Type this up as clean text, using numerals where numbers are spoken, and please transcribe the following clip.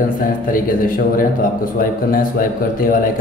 इस तरीके से शो हो रहे हैं, तो आपको स्वाइप करना है। स्वाइप करते ही वाला।